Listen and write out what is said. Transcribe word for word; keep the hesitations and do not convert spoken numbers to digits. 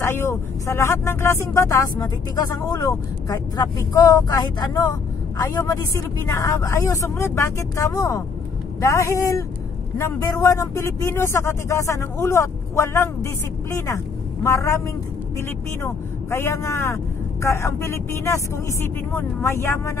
Ayo, sa lahat ng klaseng batas, matitigas ang ulo, kahit trapiko, kahit ano, ayaw madisiplina, ayaw sumunod. Bakit kamo? Dahil number one ang Pilipino sa katigasan ng ulo at walang disiplina. Maraming Pilipino. Kaya nga, ka, ang Pilipinas, kung isipin mo, mayaman.